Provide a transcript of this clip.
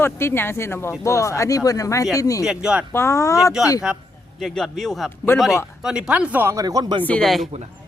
ติดหยังสินะบ่ ติดโทรศัพท์ อันนี้เพิ่นน่ะมาให้ติดนี่ เรียกยอด ป๊าด เรียกยอดครับ เรียกยอดวิวครับ เบิ่งบ่ ตอนนี้ 1,200 ก็ได้คนเบิ่ง สิได้ ดูพุ่นน่ะ